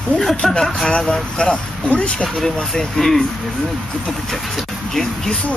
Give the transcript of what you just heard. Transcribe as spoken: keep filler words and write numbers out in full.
大きな体からこれしか取れませんっていう、グッとくっちゃう。ゲゲソ。